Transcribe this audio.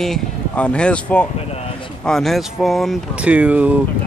On his phone to.